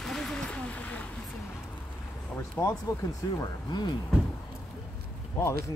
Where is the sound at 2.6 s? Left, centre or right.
Centre.